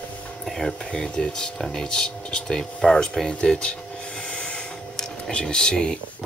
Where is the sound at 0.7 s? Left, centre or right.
Centre.